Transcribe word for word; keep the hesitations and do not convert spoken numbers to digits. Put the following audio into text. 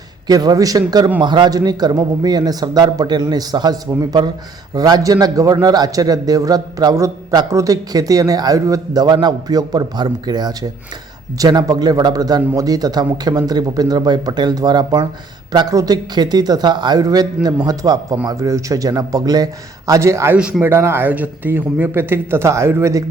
કે રવિશંકર મહારાજની કર્મભૂમિ અને સરદાર પટેલની સાહસ ભૂમિ પર રાજ્યના ગવર્નર આચાર્ય દેવવ્રત પ્રાવૃત પ્રાકૃતિક ખેતી અને આયુર્વેદ દવાના ઉપયોગ પર ભાર મૂકી રહ્યા છે, જેના પગલે વડાપ્રધાન મોદી તથા મુખ્યમંત્રી ભૂપેન્દ્રભાઈ પટેલ દ્વારા પણ પ્રાકૃતિક ખેતી તથા આયુર્વેદને મહત્ત્વ આપવામાં આવી રહ્યું છે. જેના પગલે આજે આયુષ મેળાના આયોજનથી હોમિયોપેથિક તથા આયુર્વેદિક.